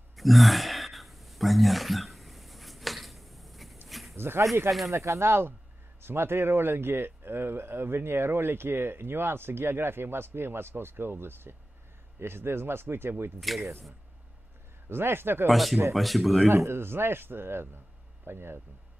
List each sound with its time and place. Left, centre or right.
0.1 s gasp: centre
3.9 s a sound: centre
4.6 s speech: centre
4.9 s speech: right
5.9 s speech: right
13.5 s speech: centre
14.9 s speech: right
15.4 s speech: centre
16.4 s speech: right